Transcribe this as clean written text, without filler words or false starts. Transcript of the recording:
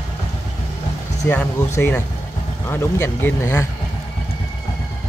Siam Gucci này. Đó, đúng dành zin này ha.